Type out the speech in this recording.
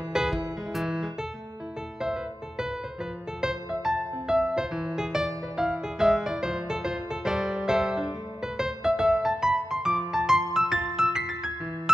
(no speech)